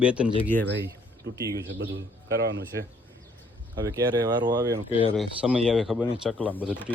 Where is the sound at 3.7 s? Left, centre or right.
Centre.